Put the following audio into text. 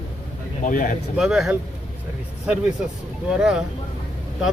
భవ్య health services ద్వారా.